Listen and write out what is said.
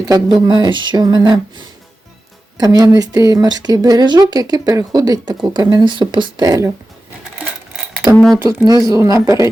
Так думаю, що в мене кам'янистий морський бережок, який переходить в таку кам'янисту пустелю. Тому тут внизу на.